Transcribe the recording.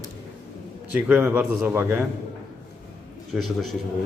Dziękujemy bardzo za uwagę. Czy jeszcze coś chcieliśmy powiedzieć?